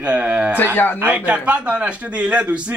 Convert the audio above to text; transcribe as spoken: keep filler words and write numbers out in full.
Euh, T'sais, y en a, mais- elle est capable d'en acheter des L E D aussi.